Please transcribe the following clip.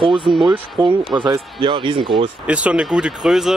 Mulchsprung. Was heißt, ja, riesengroß. Ist schon eine gute Größe.